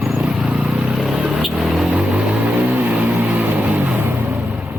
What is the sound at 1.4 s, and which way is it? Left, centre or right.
Vehicle, centre.